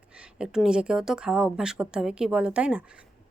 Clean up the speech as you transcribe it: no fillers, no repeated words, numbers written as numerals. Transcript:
একটু নিজেকেও তো খাওয়া অভ্যাস করতে হবে, কি বলো, তাই না?